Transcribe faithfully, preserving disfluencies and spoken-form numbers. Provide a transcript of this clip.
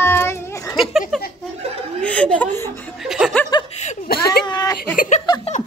Bye.